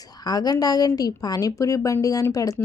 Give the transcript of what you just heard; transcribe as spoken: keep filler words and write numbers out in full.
ఆగండి ఆగండి, పానీపూరి బండి కానీ పెడుతున్నారు.